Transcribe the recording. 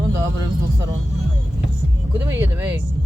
Ну да, обрив з двох сторон. А куди ми їдемо, ей?